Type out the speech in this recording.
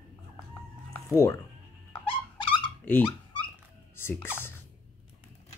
4, 8, 6.